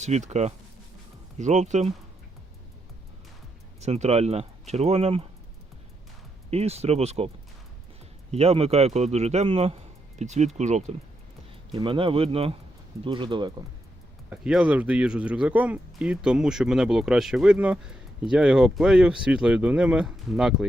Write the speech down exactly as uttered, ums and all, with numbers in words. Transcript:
Підсвітка жовтим, центральна червоним і стробоскоп. Я вмикаю, коли дуже темно, підсвітку жовтим. І мене видно дуже далеко. Так, я завжди їжджу з рюкзаком, і тому, щоб мене було краще видно, я його обклеїв світловідбивними наклейками.